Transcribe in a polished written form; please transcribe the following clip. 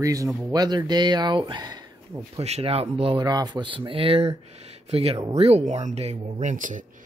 Reasonable weather day out. We'll push it out and blow it off with some air. If we get a real warm day, we'll rinse it.